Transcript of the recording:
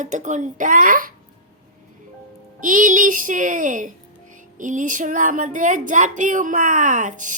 তো কোনটা? ইলিশের। ইলিশ হলো আমাদের জাতীয় মাছ।